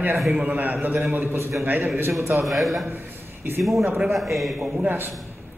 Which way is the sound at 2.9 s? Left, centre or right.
Right.